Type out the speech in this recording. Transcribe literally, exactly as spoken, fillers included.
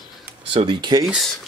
So the case.